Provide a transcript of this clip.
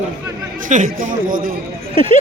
এই তো আমার বদর।